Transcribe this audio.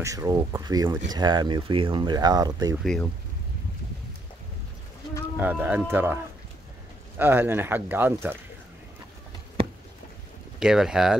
مشروك وفيهم التهامي وفيهم العارطي وفيهم هذا عنترة. أهلا حق عنتر، كيف الحال؟